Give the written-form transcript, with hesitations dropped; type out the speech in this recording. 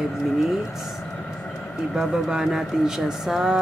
Minutes. Ibababa natin siya sa